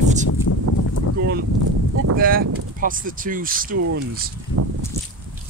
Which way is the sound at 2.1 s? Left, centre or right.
Right.